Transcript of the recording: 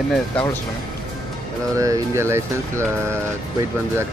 என்ன தகவல் சொல்லுங்கள். அதில் ஒரு இந்தியா லைசன்ஸ், குவைத் வந்து.